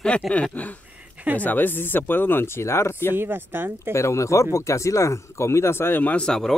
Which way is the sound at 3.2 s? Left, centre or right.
Right.